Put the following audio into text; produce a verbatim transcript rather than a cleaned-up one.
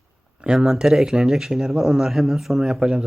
Envantere eklenecek şeyler var. Onları hemen sonra yapacağım.